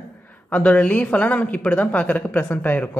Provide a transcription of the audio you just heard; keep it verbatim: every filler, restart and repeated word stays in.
அதோட லீஃபெல்லாம் நமக்கு இப்படி தான் பார்க்குறதுக்கு ப்ரெசென்ட் ஆகிருக்கும்.